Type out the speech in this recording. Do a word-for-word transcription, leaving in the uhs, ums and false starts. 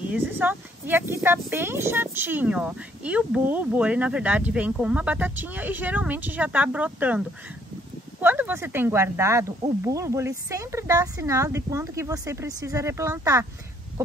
Ó. E aqui tá bem chatinho, ó. E o bulbo, ele na verdade vem com uma batatinha e geralmente já tá brotando. Quando você tem guardado, o bulbo, ele sempre dá sinal de quando que você precisa replantar.